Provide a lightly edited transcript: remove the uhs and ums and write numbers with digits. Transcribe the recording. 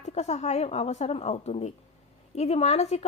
ఆర్థిక సహాయం అవసరం అవుతుంది. ఇది మానసిక.